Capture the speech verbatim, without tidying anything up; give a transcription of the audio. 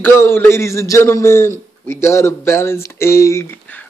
Go, ladies and gentlemen. We got a balanced egg.